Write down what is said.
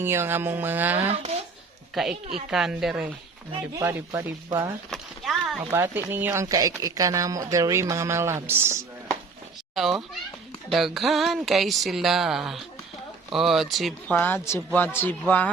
Ninyo ang among mga kaik-ikan dere. Di ba, di ba, di ba? Mabati ninyo ang kaik-ikan namo dere, mga malabs. Oh, daghan kay sila. Oh, di ba, di ba, di ba?